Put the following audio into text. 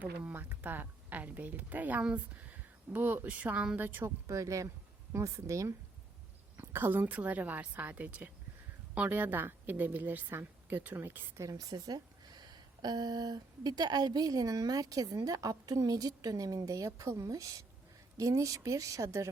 Bulunmakta Elbeyli'de. Yalnız bu şu anda çok böyle, nasıl diyeyim, kalıntıları var sadece. Oraya da gidebilirsem götürmek isterim sizi. Bir de Elbeyli'nin merkezinde Abdülmecit döneminde yapılmış geniş bir şadır.